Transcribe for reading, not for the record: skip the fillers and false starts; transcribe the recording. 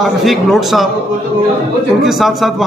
रफ़ीक बलोट साहब, उनके साथ साथ।